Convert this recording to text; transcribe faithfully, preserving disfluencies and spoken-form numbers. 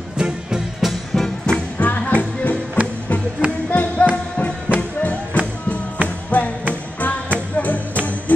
I have you to remember when I first.